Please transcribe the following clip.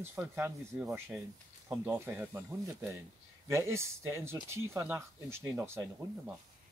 Von fern wie Silberschellen, vom Dorf her hört man Hunde bellen. Wer ist's, der in so tiefer Nacht im Schnee noch seine Runde macht?